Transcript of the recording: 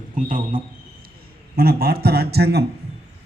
జరుపుకుంటా ఉన్నాం. మన భారత రాజ్యాంగం.